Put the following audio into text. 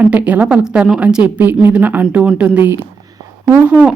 అంటే ఎలా పలుకుతాను అని చెప్పి మిథున అంటూ ఉంటుంది. ఓహో,